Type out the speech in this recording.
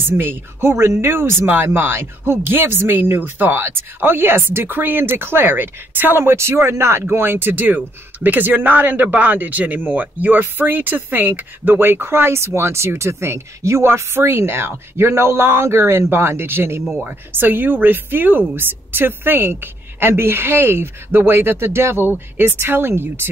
Me, who renews my mind, who gives me new thoughts. Oh yes, decree and declare it. Tell him what you are not going to do, because you're not under bondage anymore. You're free to think the way Christ wants you to think. You are free now. You're no longer in bondage anymore. So you refuse to think and behave the way that the devil is telling you to.